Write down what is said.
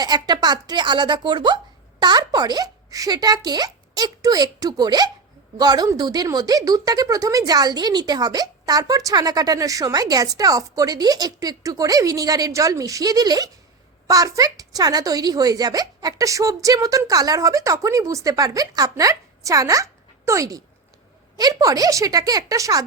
একটা পাত্রে আলাদা করব। তারপরে সেটাকে একটু একটু করে গরম দুধের মধ্যে, দুধটাকে প্রথমে জাল দিয়ে নিতে হবে, তারপর ছানা কাটানোর সময় গ্যাসটা অফ করে দিয়ে একটু একটু করে ভিনিগারের জল মিশিয়ে দিলেই পারফেক্ট ছানা তৈরি হয়ে যাবে। একটা সবজে মতন কালার হবে, তখনই বুঝতে পারবেন আপনার ছানা তৈরি। এরপরে সেটাকে একটা সাদা